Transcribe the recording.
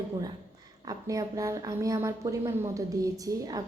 গুঁড়া। আমি আমার পরিমাণ মতো দিয়েছি।